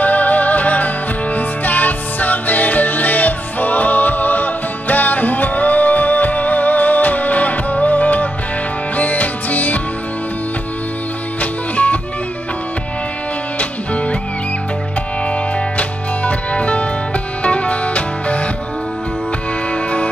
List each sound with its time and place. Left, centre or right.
0.0 s music: left
11.7 s music: left
13.6 s music: left
15.8 s music: left
19.7 s music: left